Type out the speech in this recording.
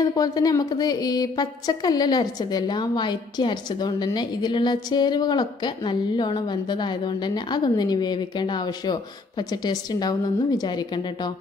അതുപോലെ തന്നെ നമുക്കിത് ഈ പച്ചക്കല്ലല്ലോ അരച്ചത്, എല്ലാം വഴറ്റി അരച്ചതുകൊണ്ട് തന്നെ ഇതിലുള്ള ചേരുവകളൊക്കെ നല്ലോണം വെന്തതായതുകൊണ്ട് തന്നെ അതൊന്നും ഇനി വേവിക്കേണ്ട ആവശ്യമോ പച്ച ടേസ്റ്റ് ഉണ്ടാവുന്നൊന്നും വിചാരിക്കേണ്ട കേട്ടോ.